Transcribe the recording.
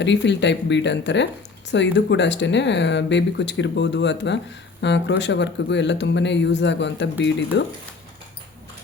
Refill type bead ಅಂತಾರೆ. So ಇದು ಕೂಡ ಅಷ್ಟೇ, ಬೇಬಿ ಕುಚ್ಕಿರ್ಬೋದು ಅಥವಾ ಕ್ರೋಶ ವರ್ಕ್ಗೂ ಎಲ್ಲ ತುಂಬಾ ಯೂಸ್ ಆಗುವಂಥ ಬೀಡ್ ಇದು.